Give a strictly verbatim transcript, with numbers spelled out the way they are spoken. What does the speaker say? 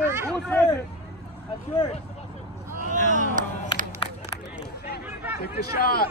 Who says it? That's yours. Take the shot.